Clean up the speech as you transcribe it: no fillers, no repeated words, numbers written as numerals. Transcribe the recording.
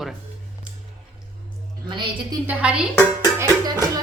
মানে এই যে তিনটা হাঁড়ি, একটা চুলা।